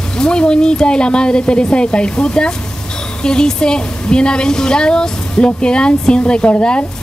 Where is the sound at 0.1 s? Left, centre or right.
Centre.